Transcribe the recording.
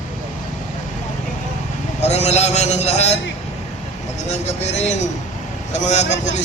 Para malaman ng lahat, magandang gabi rin sa mga kapulisan.